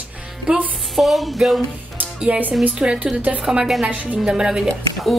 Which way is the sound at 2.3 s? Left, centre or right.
Right.